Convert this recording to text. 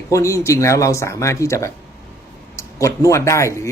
พวกนี้จริงๆแล้วเราสามารถที่จะแบบ กดนวดได้หรือ